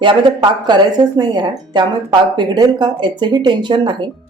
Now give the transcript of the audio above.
यामध्ये पाक करायचंच नाही आहे, त्यामुळे पाक बिघडेल का याचंही टेन्शन नाही.